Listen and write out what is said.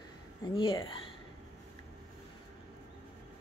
And yeah.